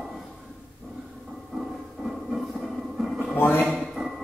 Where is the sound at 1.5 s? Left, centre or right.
Centre.